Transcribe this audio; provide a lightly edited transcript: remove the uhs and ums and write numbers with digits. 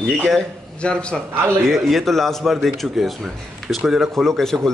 ये क्या है? जर्ब सर। ये तो लास्ट बार देख चुके हैं इसमें। इसको जरा खोलो, कैसे खोल।